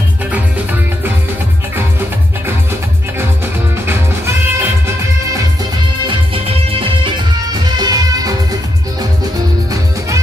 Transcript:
(no speech)